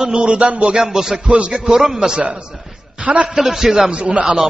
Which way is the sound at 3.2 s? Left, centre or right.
Centre.